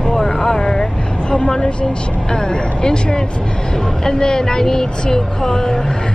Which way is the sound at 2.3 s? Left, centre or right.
Left.